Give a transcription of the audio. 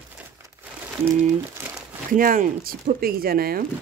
그냥 지퍼백이잖아요.